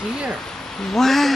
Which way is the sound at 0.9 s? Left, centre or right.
Centre.